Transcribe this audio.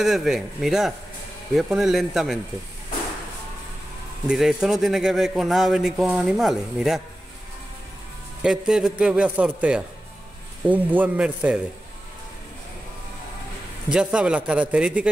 Ustedes ven, mirad, voy a poner lentamente. Diréis, esto no tiene que ver con aves ni con animales. Mirad, este es el que voy a sortear, un buen Mercedes. Ya sabes las características.